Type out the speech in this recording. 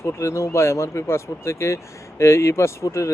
Renew বা MRP passport থেকে ই পাসপোর্টের।